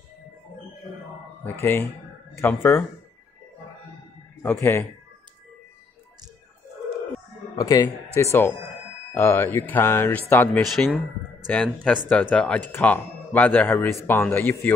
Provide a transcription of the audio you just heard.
Okay, confirm. Okay. Okay, this all. You can restart machine, then test the ID card whether have respond. If you